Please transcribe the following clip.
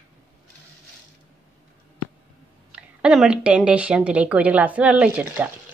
അപ്പോൾ നമ്മൾ ഇട്ടതിന്റെ ശേഷം ഇതിലേക്ക് ഒരു ഗ്ലാസ് വെള്ളം ഒഴിച്ചെടുക്കുക.